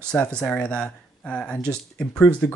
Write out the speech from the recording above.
surface area there and just improves the